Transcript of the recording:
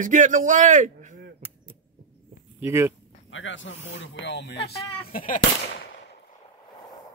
He's getting away. You good? I got something for it if we all miss.